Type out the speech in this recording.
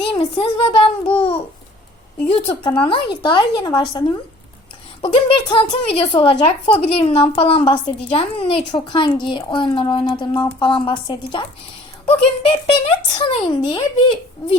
Değil misiniz? Ve ben bu YouTube kanalına daha yeni başladım. Bugün bir tanıtım videosu olacak. Fobilerimden falan bahsedeceğim. Ne çok hangi oyunlar oynadığımdan falan bahsedeceğim. Bugün bir beni tanıyın diye bir